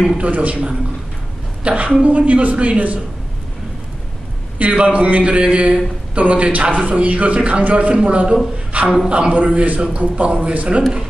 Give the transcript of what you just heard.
미국도 조심하는 겁니다. 근데 한국은 이것으로 인해서 일반 국민들에게 또는 자주성 이것을 강조할 수는 몰라도 한국 안보를 위해서 국방을 위해서는.